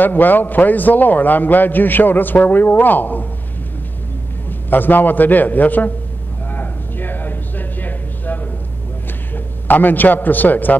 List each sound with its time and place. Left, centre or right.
0.0 s a man's voice: left
4.5 s a man's voice: left
6.5 s a sound: left
9.3 s a man's voice: left